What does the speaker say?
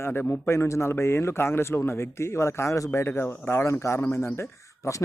అంటే 30 నుంచి 40 ఏళ్ళు కాంగ్రెస్లో ఉన్న వ్యక్తి ఇవాళ కాంగ్రెస్ బయటకు రావడానికి కారణం ఏంటంటే ప్రశ్న.